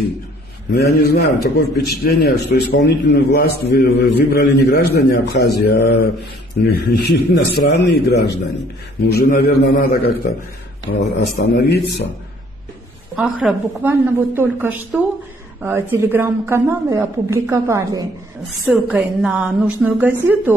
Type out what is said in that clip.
Но я не знаю, такое впечатление, что исполнительную власть вы выбрали не граждане Абхазии, а иностранные граждане. Ну, уже, наверное, надо как-то остановиться. Ахра, буквально вот только что телеграм-каналы опубликовали ссылкой на нужную газету.